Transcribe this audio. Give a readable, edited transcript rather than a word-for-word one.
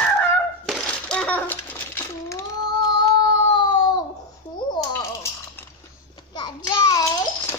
Whoa, cool. Got Jay.